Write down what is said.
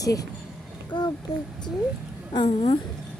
अँ।